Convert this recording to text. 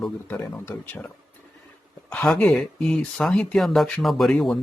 ಹೋಗಿರ್ತಾರೆ ಅನ್ನುವಂಥ ವಿಚಾರ. ಹಾಗೆ ಈ ಸಾಹಿತ್ಯ ಅಂದಾಕ್ಷಣ ಬರೀ ಒಂದೇ.